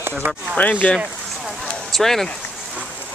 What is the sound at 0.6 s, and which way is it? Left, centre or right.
Speech, left.